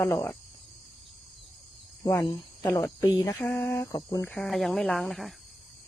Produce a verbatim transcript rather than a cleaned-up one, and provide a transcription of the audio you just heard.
ลอด วันตลอดปีนะคะ ขอบคุณค่ะ ยังไม่ล้างนะคะ